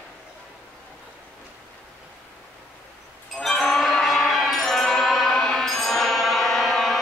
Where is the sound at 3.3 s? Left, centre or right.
Centre.